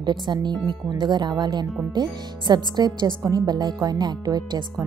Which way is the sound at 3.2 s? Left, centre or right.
Right.